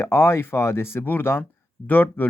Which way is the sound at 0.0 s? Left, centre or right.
Left.